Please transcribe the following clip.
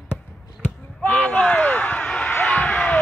¡Vamos!